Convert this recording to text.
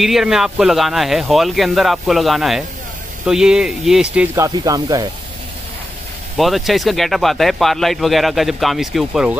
Interior में आपको लगाना है, हॉल के अंदर आपको लगाना है, तो ये स्टेज काफ़ी काम का है। बहुत अच्छा इसका गेटअप आता है, पारलाइट वगैरह का जब काम इसके ऊपर होगा।